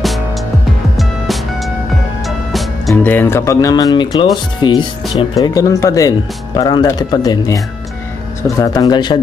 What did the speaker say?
And then, kapag naman may closed fist, syempre, ganun pa din. Parang dati pa din. Ayan. So, tatanggal siya.